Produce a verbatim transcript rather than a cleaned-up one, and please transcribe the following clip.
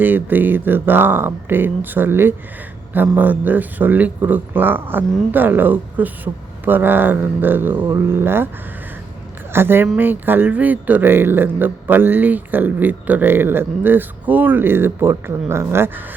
இது இதுதான் அப்படின்னு சொல்லி நம்ம வந்து சொல்லி கொடுக்கலாம். அந்த அளவுக்கு சூப்பராக இருந்தது உள்ள. அதேமாரி கல்வித்துறையிலேருந்து, பள்ளி கல்வித்துறையிலேருந்து ஸ்கூல் இது போட்டிருந்தாங்க.